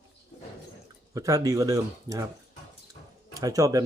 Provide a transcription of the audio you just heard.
รสชาติดีกว่าเดิมนะครับ ใครชอบแบบ